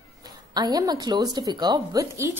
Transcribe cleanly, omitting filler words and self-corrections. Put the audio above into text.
I am a closed figure with each